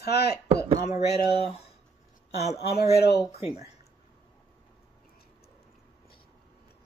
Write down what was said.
Hot with amaretto creamer.